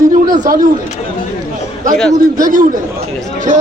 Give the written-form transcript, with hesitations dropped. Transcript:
চিনিও নেই, জানিও নেই, তাই কোনোদিন দেখিও নেই। সে।